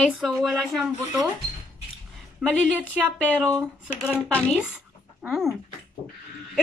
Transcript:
So, wala siyang buto. Maliliit siya pero sobrang tamis.